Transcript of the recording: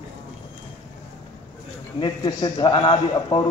नित्य सिद्ध अनादि अपौरुष।